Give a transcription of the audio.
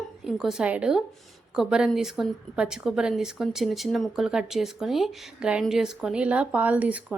ఇంకో సైడు కొబ్బరిని తీసుకొని, పచ్చి కొబ్బరిని తీసుకొని చిన్న చిన్న ముక్కలు కట్ చేసుకొని గ్రైండ్ చేసుకొని ఇలా పాలు తీసుకోండి.